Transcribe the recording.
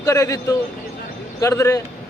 ಕರೆಯೋದಿತ್ತು, ಕರೆದ್ರೆ.